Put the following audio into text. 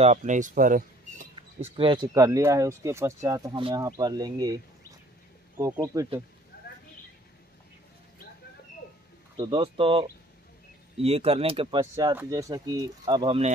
आपने इस पर स्क्रैच कर लिया है। उसके पश्चात हम यहाँ पर लेंगे कोकोपिट। तो दोस्तों ये करने के पश्चात जैसा कि अब हमने